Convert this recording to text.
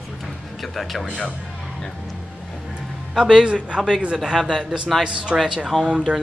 We can get that Killen Cup. Yeah. How big is it? How big is it to have that this nice stretch at home during